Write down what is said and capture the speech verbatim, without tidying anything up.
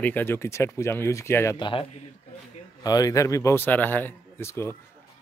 का जो कि छठ पूजा में यूज किया जाता है। और इधर भी बहुत सारा है इसको।